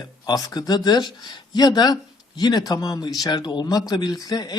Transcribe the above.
Askıdadır ya da yine tamamı içeride olmakla birlikte.